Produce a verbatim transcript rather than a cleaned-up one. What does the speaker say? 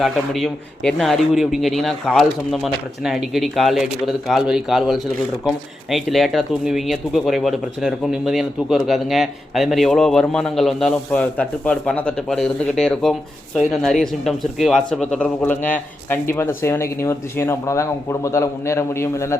காட்ட முடியும். என்ன அறிகுறி அப்படின்னு கேட்டிங்கன்னா, கால் சம்மந்தமான பிரச்சனை, அடிக்கடி கால் அடிபடுறது, கால் வலி, கால் வளைச்சல்கள் இருக்கும். நைட்டு லேட்டாக தூங்குவீங்க, தூக்க குறைபாடு பிரச்சனை இருக்கும், நிம்மதியான தூக்கம் இருக்காதுங்க. அதே மாதிரி எவ்வளோ வருமானங்கள் வந்தாலும் இப்போ தட்டுப்பாடு, பண தட்டுப்பாடு இருந்துக்கிட்டே இருக்கும். ஸோ இன்னும் நிறைய சிம்டம்ஸ் இருக்குது. வாட்ஸ்அப்பில் தொடர்பு கொள்ளுங்கள். கண்டிப்பாக இந்த சேவனைக்கு நிவர்த்தி செய்யணும். அப்படின்னா தான் உங்கள் குடும்பத்தால் முன்னேற முடியும். இல்லைன்னா.